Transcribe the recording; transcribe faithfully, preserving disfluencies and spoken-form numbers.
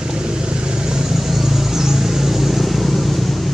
(no speech)